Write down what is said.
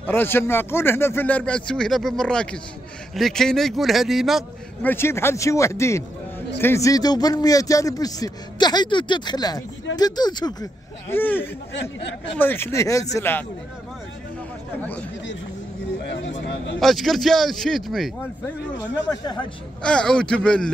راجل معقول هنا في الأربعة السويهله بمراكش، اللي كاينه يقولها لينا، ماشي بحال شي وحدين تيزيدوا بال100,000 بالسي تحيدوا تدخلها تدوزوك. الله يخليها سلعه. اش قلت يا شيدمي؟ أعوذ بالله.